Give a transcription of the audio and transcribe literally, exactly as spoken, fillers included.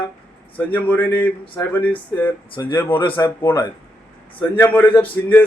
संजय मोरेने साहेबांनी स- संजय मोरे साहेब कोण आहेत? संजय मोरे साहेब शिंदे.